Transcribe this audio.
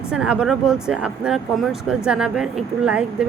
আবারও বলছে, আপনারা কমেন্টস করে জানাবেন, একটু লাইক দেবেন।